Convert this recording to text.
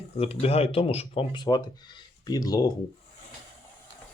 Запобігають тому, щоб вам псувати підлогу.